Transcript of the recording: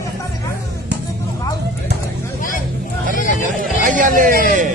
¡Cállale!